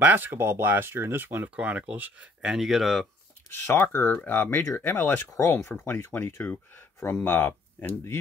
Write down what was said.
Basketball blaster in this one of Chronicles, and you get a soccer major MLS Chrome from 2022 from, and